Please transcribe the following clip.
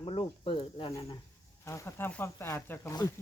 มดลูกเปิดแล้วนั่นนะ เอาเขาทำความสะอาดจากกรรม